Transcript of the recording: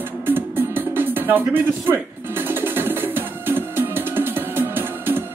Now give me the swing.